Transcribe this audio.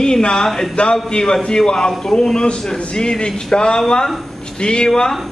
ܝܡܝܢܐ ܕܗܘ ܕܝܗܘܐ ܝܬܝܒܐ ܥܠ ܬܪܘܢܘܣ ܚܙܐ ܠܝ ܟܬܒܐ ܟܬܝܒܐ